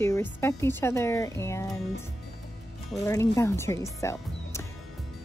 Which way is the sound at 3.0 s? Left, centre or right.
Centre.